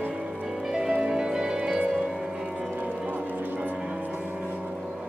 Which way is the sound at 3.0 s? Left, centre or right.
Right.